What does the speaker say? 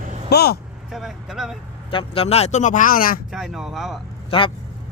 ป้อ ใช่ไหมจำได้ไหม จำได้ต้นมะพร้าวนะ ใช่หน่อมะพร้าวอ่ะ ครับ